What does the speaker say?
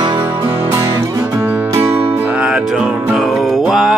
I don't know why.